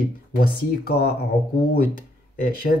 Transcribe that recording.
وثيقة، عقود. شايف.